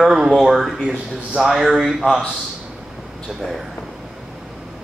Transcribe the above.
Our Lord is desiring us to bear.